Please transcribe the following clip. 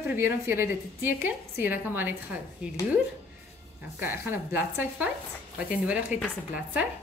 Probeer om vir julle dit te teken, so julle kan maar net gou hier loer. OK, ek gaan 'n bladsy vat. Wat jy nodig het is 'n bladsy.